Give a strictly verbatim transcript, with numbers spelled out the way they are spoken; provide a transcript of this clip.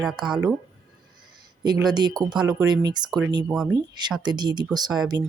রাখা আলু, এগুলো দিয়ে খুব ভালো করে মিক্স করে নিব আমি। সাথে দিয়ে দিব সয়াবিন।